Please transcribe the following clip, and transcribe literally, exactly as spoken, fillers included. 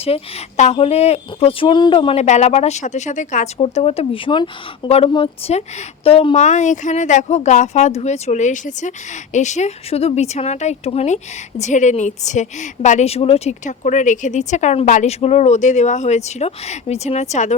তাহলে প্রচণ্ড মানে বেলা বাড়ার সাথে সাথে কাজ করতে করতে ভীষণ গরম হচ্ছে। তো মা এখানে দেখো গা ফা ধুয়ে চলে এসেছে, এসে শুধু বিছানাটা একটুখানি ঝেড়ে নিচ্ছে, বালিশগুলো ঠিকঠাক করে রেখে দিচ্ছে, কারণ বালিশগুলো রোদে দেওয়া হয়েছিল, বিছানার চাদর।